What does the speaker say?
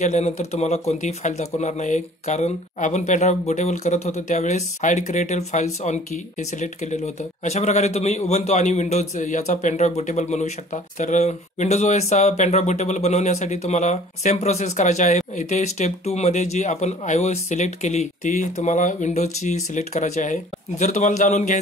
केल्यानंतर तुम्हाला कोणतीही फाईल दाखवणार नाही, कारण आपण pen drive bootable करत होतो त्यावेळेस hide created files on key हे सिलेक्ट केलेलं होतं. अशा प्रकारे तुम्ही उबंटू आणि विंडोज याचा pen drive bootable बनवू शकता. तर विंडोज OS चा pen drive bootable बनवण्यासाठी तुम्हाला सेम प्रोसेस करायची आहे. इथे स्टेप 2 मध्ये जी आपण iOS select केली ती तुम्हाला विंडोजची सिलेक्ट करायची आहे. जर तुम्हाला जाणून घ्यायचं